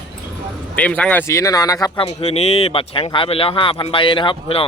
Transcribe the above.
เต็มสังกะสีแน่นอนนะครับค่ำคืนนี้บัตรแข็งขายไปแล้ว 5,000 ใบนะครับพี่น้อง